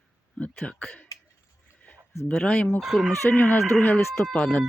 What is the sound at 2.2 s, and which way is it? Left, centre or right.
Speech, centre.